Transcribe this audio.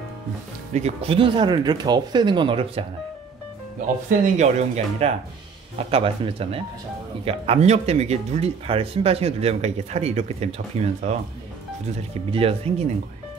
이렇게 굳은 살을 이렇게 없애는 건 어렵지 않아요. 없애는 게 어려운 게 아니라 아까 말씀드렸잖아요. 이게 압력 때문에 이게 발 신발 신고 눌리다 보니까 이게 살이 이렇게 되면 접히면서 굳은 살이 이렇게 밀려서 생기는 거예요.